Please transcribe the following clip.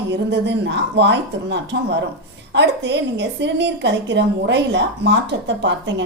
இருந்ததுன்னா வாய் துர்நாற்றம் வரும். அடுத்து நீங்கள் சிறுநீர் கழிக்கிற முறையில் மாற்றத்தை பார்த்தீங்க.